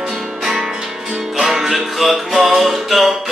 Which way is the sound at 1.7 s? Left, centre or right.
Centre.